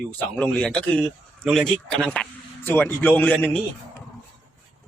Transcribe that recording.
อยู่สองโรงเรือนก็คือโรงเรือนที่กำลังตัดส่วนอีกโรงเรือนหนึ่งนี่